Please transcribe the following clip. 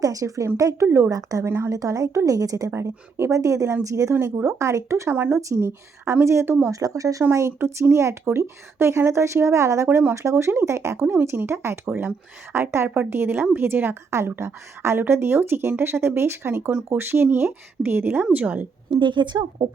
গ্যাসের ফ্লেমটা একটু লো রাখতে হবে, নাহলে তলায় একটু লেগে যেতে পারে। এবার দিয়ে দিলাম জিরে ধনে গুঁড়ো আর একটু সামান্য চিনি। আমি যেহেতু মশলা কষার সময় একটু চিনি অ্যাড করি, তো এখানে তো আর সেভাবে আলাদা করে মশলা কষিনি, তাই এখনই আমি চিনিটা অ্যাড করলাম। আর তারপর দিয়ে দিলাম ভেজে রাখা আলুটা। আলুটা দিয়েও চিকেনটার সাথে বেশ খানিকক্ষণ কষিয়ে নিয়ে দিয়ে দিলাম জল। দেখেছো?